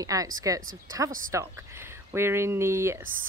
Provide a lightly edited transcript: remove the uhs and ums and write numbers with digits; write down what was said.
Outskirts of Tavistock. We're in the